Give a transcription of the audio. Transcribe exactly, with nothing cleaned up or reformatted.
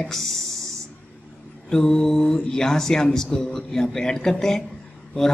X to यहाँ से हम इसको यहाँ पे ऐड करते हैं और।